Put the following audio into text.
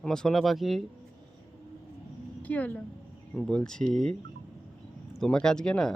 আমার সোনা পাখি। কি হলো? বলছি তোমাকে আজকে না।